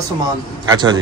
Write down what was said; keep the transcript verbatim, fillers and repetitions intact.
सामान। अच्छा जी।